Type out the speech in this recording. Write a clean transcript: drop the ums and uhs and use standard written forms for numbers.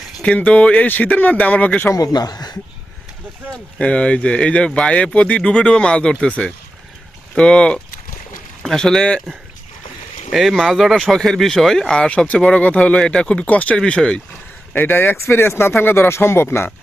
কিন্তু এই শীতের মধ্যে আমার পক্ষে সম্ভব না। এই যে বাইরে প্রতি ডুবে ডুবে মাছ ধরতেছে। তো আসলে এই মাছ ধরাটা শখের বিষয়, আর সবচেয়ে বড় কথা হলো এটা খুবই কষ্টের বিষয়। এটা এক্সপিরিয়েন্স না থাকলে ধরা সম্ভব না।